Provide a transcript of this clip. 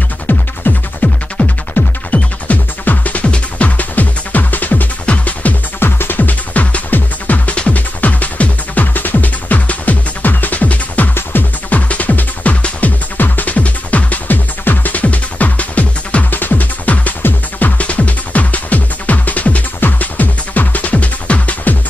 (no speech)